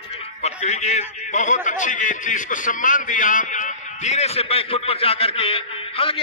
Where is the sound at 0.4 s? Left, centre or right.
Left.